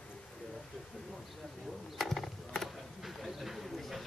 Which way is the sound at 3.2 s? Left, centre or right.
Centre.